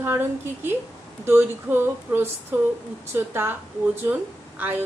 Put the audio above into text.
উদাহরণ কি কি? দৈর্ঘ্য, প্রস্থ, উচ্চতা, ওজন, আয়তন।